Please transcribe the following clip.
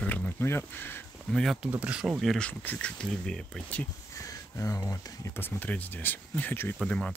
Повернуть. Но я оттуда пришел, я решил чуть-чуть левее пойти. Вот, и посмотреть здесь. Не хочу и подниматься.